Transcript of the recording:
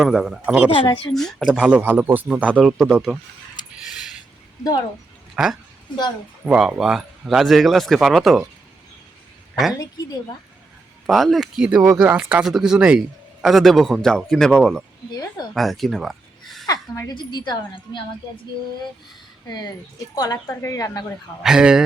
যাবে না, আমার কথা শোনো। কি ধাঁধা শুনি? একটা ভালো ভালো প্রশ্ন, ধাঁধার উত্তর দাও তো। ধরো। হ্যাঁ? ধরো। বাহ বাহ, রাজি হয়ে গেলে আজকে পারবা তো? হ্যাঁ? পারলে কি দেবা? পারলে কি দেবো, আজ কাছে তো কিছু নেই। আচ্ছা দেবো খন, যাও কি নেবা বলো। দেবে তো? হ্যাঁ, কি নেবা? থাক, তোমার কিছু দিতে হবে না, তুমি আমাকে আজকে কলার তরকারি রান্না করে খাওয়া। হ্যাঁ।